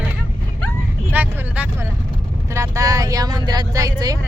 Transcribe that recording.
दाखवलं दाखवला. तर आता या मंदिरात जायचंय.